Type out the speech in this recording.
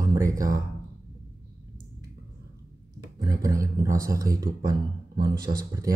Mereka benar-benar merasa kehidupan manusia seperti